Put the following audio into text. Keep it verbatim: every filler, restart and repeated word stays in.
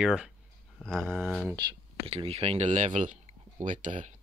Here, and it'll be kind of level with the